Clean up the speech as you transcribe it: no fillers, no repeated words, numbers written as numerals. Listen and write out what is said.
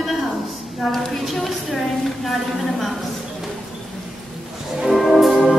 The house. Not a creature was stirring, not even a mouse.